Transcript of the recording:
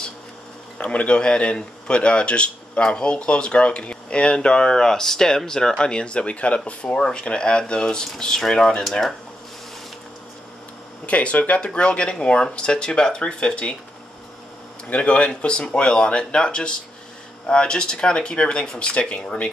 I'm going to go ahead and put just whole cloves of garlic in here. And our stems and our onions that we cut up before, I'm just going to add those straight on in there. Okay, so I've got the grill getting warm, set to about 350. I'm going to go ahead and put some oil on it, not just to kind of keep everything from sticking. We're going to be